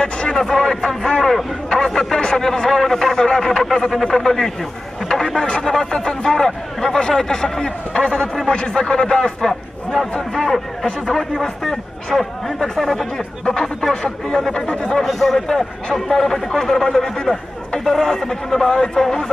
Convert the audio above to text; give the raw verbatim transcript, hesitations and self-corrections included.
Глядачі називають цензурою просто те, що не дозволено порнографію показувати неповнолітнім. Відповідно, якщо для вас це цензура, і ви вважаєте, що Квіт, просто дотримуючись законодавства, зняв цензуру, то чи згодні ви з тим, що він так само тоді допустить того, що кияни прийдуть і зроблять з вами те, що має робити кожна нормальна людина з підарасом, яким намагається.